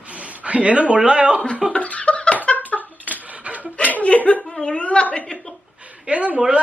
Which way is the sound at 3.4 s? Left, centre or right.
Right.